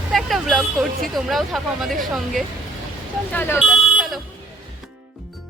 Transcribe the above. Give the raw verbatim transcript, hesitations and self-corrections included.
একটা ব্লগ করছি, তোমরাও থাকো আমাদের সঙ্গে। চলো চলো।